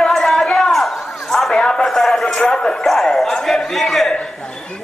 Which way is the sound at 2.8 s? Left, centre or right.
Centre.